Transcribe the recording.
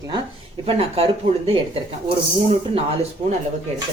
இப்போ நான் கருப்பு உளுந்து எடுத்திருக்கேன். ஒரு 3 to 4 spoon அளவுக்கு.